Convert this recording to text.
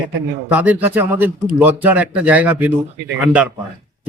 তাদের কাছে আমাদের খুব লজ্জার একটা জায়গা বেলুড় আন্ডারপাস।